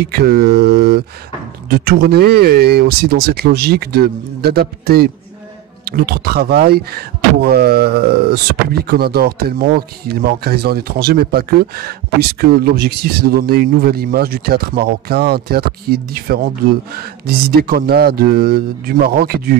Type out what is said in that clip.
De tournée et aussi dans cette logique d'adapter notre travail pour ce public qu'on adore tellement, qui est marocain résident à l'étranger, mais pas que, puisque l'objectif, c'est de donner une nouvelle image du théâtre marocain, un théâtre qui est différent des idées qu'on a du Maroc et du